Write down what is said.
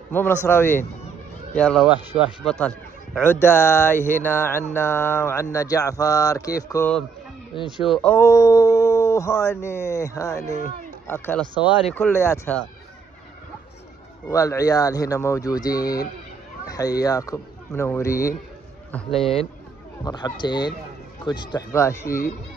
مو بنصراويين. يلا وحش وحش بطل. عداي هنا عنا وعنا جعفر، كيفكم؟ نشوف. اوه هاني هاني اكل الصواني كلياتها. والعيال هنا موجودين، حياكم منورين، أهلين مرحبتين. كوتش تحباشي.